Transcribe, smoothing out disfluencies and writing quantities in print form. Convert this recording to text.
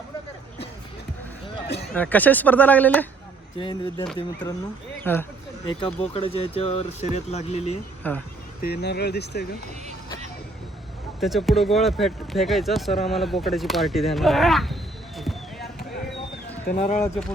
कशा स्पर्धा लागलेल्या? जय हिंद विद्यार्थी मित्रांनो. एका बोकडाच्या याच्यावर शर्यत लागलेली आहे. ते नारळ दिसतंय का? त्याच्या पुढे गोळा फेकायचा, सर आम्हाला बोकडाची पार्टी देणार. त्या नारळाच्या.